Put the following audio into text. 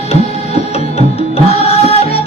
Bharat.